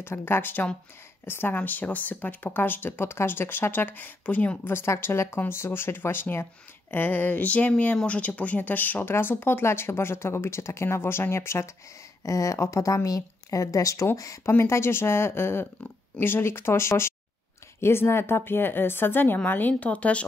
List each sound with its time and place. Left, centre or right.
0.0 s speech: left